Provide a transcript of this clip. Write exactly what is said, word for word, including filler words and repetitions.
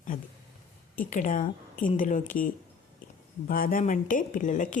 అది ఇక్కడ ఇందులోకి బాదం అంటే పిల్లలకి.